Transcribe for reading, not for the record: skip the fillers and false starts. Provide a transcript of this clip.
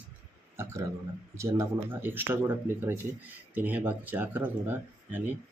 11 जोडा. ज्यांना कोणाला एक्स्ट्रा जोडा प्ले करायचे, त्यांनी ह्या बाकीच्या 11 जोडा आणि.